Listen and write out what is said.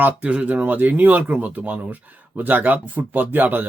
আত্মীয় স্বজনের মাঝে এই নিউ ইয়র্কের মতো মানুষ জায়গা ফুটপাত দিয়ে আটা।